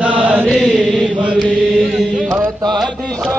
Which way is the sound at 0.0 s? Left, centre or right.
Right.